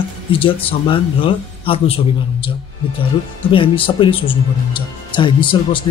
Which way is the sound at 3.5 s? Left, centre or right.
Centre.